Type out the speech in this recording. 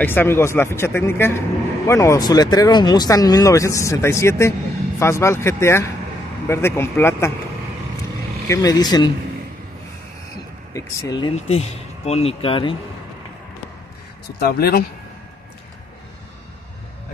Ahí está, amigos, la ficha técnica. Bueno, su letrero, Mustang 1967, Fastback GTA, verde con plata. ¿Qué me dicen? Excelente Pony Car, ¿eh? Su tablero.